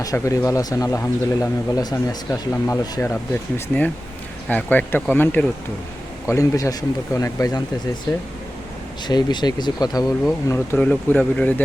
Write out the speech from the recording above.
আশা করি ভালো আছেন। আলহামদুলিল্লাহ, আমি ভালো আছি। আমি আজকে আসলাম মালয়েশিয়ার আপডেট নিউজ নিয়ে। কয়েকটা কমেন্টের উত্তর। কলিং ভিসা সম্পর্কে অনেক ভাই জানতে চেয়েছে, সেই বিষয়ে কিছু কথা বলবো। অনুরোধ রইল পুরো ভিডিওটি।